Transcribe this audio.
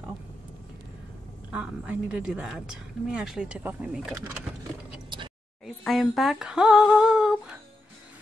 So I need to do that. Let me actually take off my makeup. I am back home.